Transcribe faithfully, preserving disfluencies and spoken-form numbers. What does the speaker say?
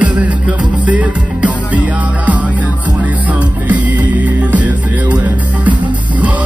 And a couple of tears gonna be all ours in twenty something years. Yes, it will.